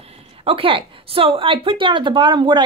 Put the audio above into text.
Okay, so I put down at the bottom what I